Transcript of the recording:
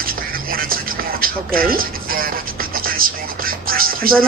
Ok. Entonces